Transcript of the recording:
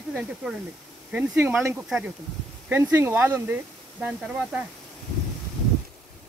అంటే చూడండి ఫెన్సింగ్, మళ్ళీ ఇంకొకసారి చెప్తున్నా, ఫెన్సింగ్ వాల్ ఉంది. దాని తర్వాత.